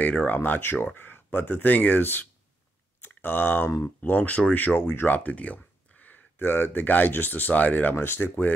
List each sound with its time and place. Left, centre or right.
0.0 s speech: left
0.4 s speech: left